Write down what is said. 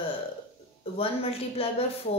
1 multiplied by 4.